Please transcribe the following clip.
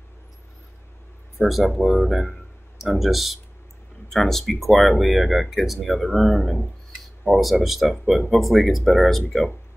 First upload, and I'm just trying to speak quietly. I got kids in the other room and all this other stuff, but hopefully it gets better as we go.